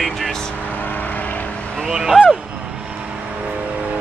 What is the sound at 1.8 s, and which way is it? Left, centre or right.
Speech, centre.